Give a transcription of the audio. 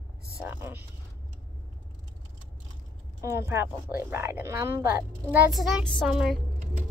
So we'll probably ride in them, but that's next summer.